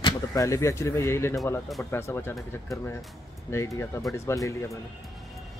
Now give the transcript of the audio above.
मतलब पहले भी एक्चुअली मैं यही लेने वाला था, बट पैसा बचाने के चक्कर में नहीं लिया था, बट इस बार ले लिया मैंने।